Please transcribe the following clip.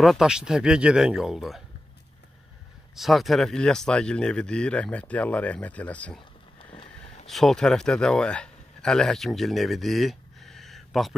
Bura Daşlı Təpəyə gedən yoldur. Sağ tərəf İlyas dayıgilin evidir, rəhmətli, Allah rəhmət eləsin. Sol tərəfdə də o Əli Həkimgilin evidir. Bax bu.